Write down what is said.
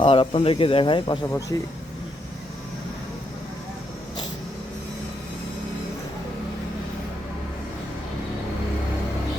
আর আপনাদেরকে দেখাই পাশাপাশি।